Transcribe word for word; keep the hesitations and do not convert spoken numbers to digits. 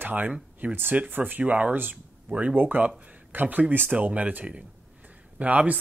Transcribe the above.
Time, he would sit for a few hours where he woke up, completely still, meditating. Now, obviously,